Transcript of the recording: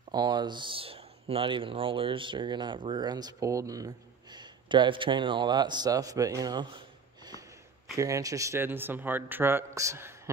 All as not even rollers, they're gonna have rear ends pulled and drivetrain and all that stuff. But you know, if you're interested in some hard trucks,